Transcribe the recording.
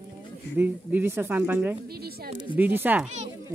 बिबिसा साम्पाङ रे बिडिसा।